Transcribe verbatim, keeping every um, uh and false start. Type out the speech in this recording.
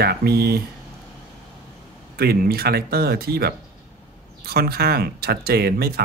อยากมี กลิ่นมี character ที่แบบ ค่อนข้างชัดเจนไม่ซ้ำ